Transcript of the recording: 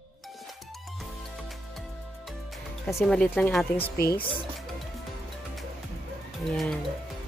Kasi maliit lang yung ating space. Ayan.